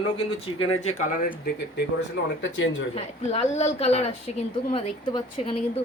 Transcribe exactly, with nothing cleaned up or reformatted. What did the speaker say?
কিন্তু চিকেনের যে কালারের ডেকোরেশন অনেকটা চেঞ্জ হয়ে যায়। হ্যাঁ, একটু লাল লাল কালার আসছে কিন্তু, তোমরা দেখতে পাচ্ছ এখানে কিন্তু।